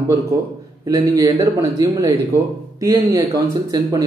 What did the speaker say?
நம்பருக்கோ இல்லை நீங்கள் என்டர் பண்ண ஜிமெயில் ஐடிக்கோ TNEA council send பண்ணி.